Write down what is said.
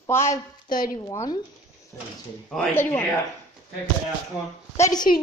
5:31. 32. Oi, 31. Get out. Take that out, come on. 32.